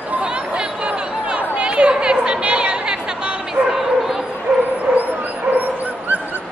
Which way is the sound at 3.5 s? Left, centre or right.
Centre.